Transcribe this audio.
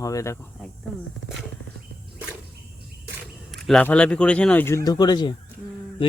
হবে দেখো। একদম। লাফালাফি করেছে না, ওই যুদ্ধ করেছে।